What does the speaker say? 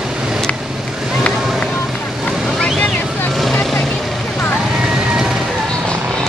Oh my goodness, look, that's our.